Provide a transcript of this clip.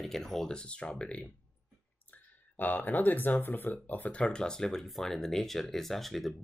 You can hold this strawberry. Another example of a third class lever you find in the nature is actually the